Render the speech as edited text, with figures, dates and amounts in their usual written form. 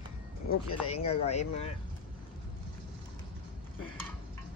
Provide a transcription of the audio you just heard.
Rút dây điện ra rồi em.